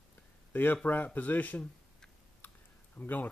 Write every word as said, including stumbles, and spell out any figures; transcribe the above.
the upright position. I'm gonna